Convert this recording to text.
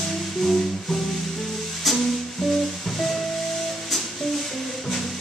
(no speech)